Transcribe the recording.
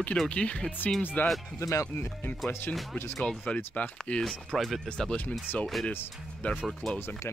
Okie dokie, it seems that the mountain in question, which is called Vallée du Parc, is private establishment, so it is therefore closed. I'm kind